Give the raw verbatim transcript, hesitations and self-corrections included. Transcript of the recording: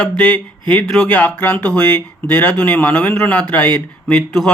খ্রিস্টাব্দে হৃদরোগে আক্রান্ত হয়ে দেরাদুনে মানবেন্দ্রনাথ রায়ের মৃত্যু হয়।